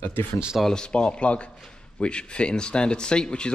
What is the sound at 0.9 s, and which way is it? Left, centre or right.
Speech, left.